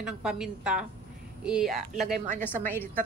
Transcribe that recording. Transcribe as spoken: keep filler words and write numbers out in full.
Ng paminta. Ilagay mo anya sa mainit na.